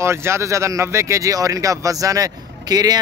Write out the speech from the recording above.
और ज़्यादा से ज़्यादा 90 kg और इनका वज़न है। खीरे।